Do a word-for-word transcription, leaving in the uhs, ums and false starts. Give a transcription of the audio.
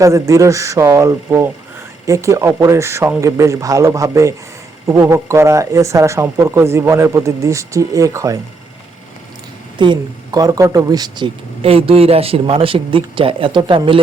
কাজে দৃঢ় স্বল্প, একে অপরের সঙ্গে বেশ ভালোভাবে উপভোগ করা। এছাড়া সম্পর্ক জীবনের প্রতি দৃষ্টি এক হয়। তিন, কর্কট ও বৃশ্চিক, এই দুই রাশির মানসিক দিকটা এতটা মিলে।